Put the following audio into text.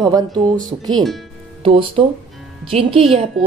भवन्तु सुखिन। दोस्तों, जिनकी यह